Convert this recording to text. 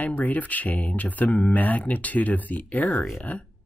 Rate of change of the magnitude of the area.